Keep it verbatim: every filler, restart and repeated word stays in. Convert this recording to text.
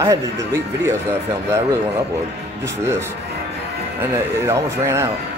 I had to delete videos that I filmed that I really want to upload just for this. And it, it almost ran out.